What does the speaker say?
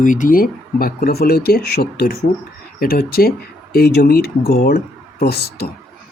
2 দিয়ে ভাগ করার ফলে হচ্ছে 70 ফুট। এটা হচ্ছে এই জমির গড় প্রস্থ।